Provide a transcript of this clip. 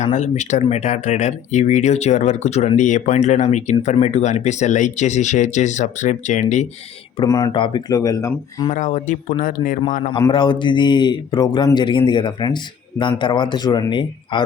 Channel mister meta trader. ఈ video చివరి వరకు చూడండి. ఏ పాయింట్లో మీకు ఇన్ఫర్మేటివ్గా అనిపిస్తే లైక్ చేసి, షేర్ చేసి, సబ్స్క్రైబ్ చేయండి. ఇప్పుడు మనం టాపిక్లోకి వెళ్దాం. అమరావతి పునర్నిర్మాణం. అమరావతిది ప్రోగ్రామ్ జరిగింది కదా ఫ్రెండ్స్, దాని తర్వాత చూడండి. ఆ.